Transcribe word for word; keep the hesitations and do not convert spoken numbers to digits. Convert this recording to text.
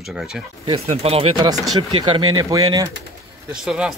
Czekajcie. Jestem, panowie, teraz szybkie karmienie, pojenie. Jest czternasta.